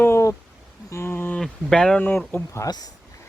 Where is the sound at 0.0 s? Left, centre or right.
Left.